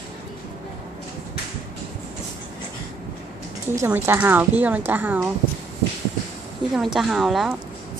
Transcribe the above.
พี่กำลังจะหาวพี่กำลังจะหาว พี่กำลังจะหาวแล้ว